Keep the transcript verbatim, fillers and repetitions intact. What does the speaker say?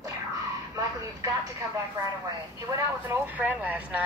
Michael, you've got to come back right away. He went out with an old friend last night.